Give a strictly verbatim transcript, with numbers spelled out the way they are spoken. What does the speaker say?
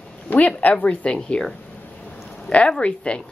We have everything here. Everything.